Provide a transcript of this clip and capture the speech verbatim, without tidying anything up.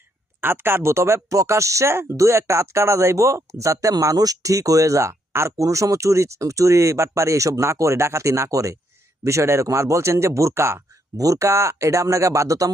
হাত কাটবো, তবে প্রকাশ্যে দুই একটা হাত কাটা যাইব, যাতে মানুষ ঠিক হয়ে যা, আর কোনো সময় চুরি চুরি বাটপারি এইসব না করে, ডাকাতি না করে। বিষয়টা এরকম। আর বলছেন যে বুরকা, বুরকা এটা আপনাকে বাধ্যতামূলক।